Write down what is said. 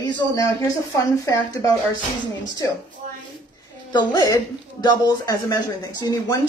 Now here's a fun fact about our seasonings too. The lid doubles as a measuring thing. So you need 1